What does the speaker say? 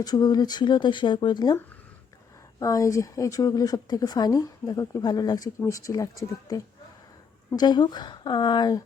ছবিগুলো ছিল তাই শেয়ার করে দিলাম। আর এই যে এই ছবিগুলো সব থেকে ফানি, দেখো কি ভালো লাগছে, কি মিষ্টি লাগছে দেখতে। যাই হোক, আর।